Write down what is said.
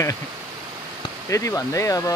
यति भन्दै अब।